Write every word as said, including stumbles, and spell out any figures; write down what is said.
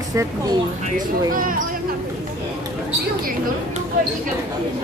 Set D, this way.